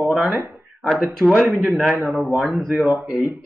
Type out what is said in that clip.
ആണ്. അടുത്ത 12 ഇൻറ്റു 9 ആണ് 108.